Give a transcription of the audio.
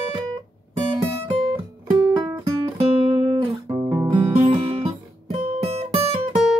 (no speech)